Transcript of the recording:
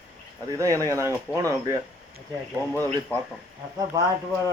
அதுக்கு தான் எனக்கு நாங்கள் போனோம். அப்படியே போகும்போது அப்படியே பார்த்தோம். அப்போ பாட்டு.